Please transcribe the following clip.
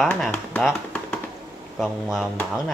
Nè, đó. Còn mở nè.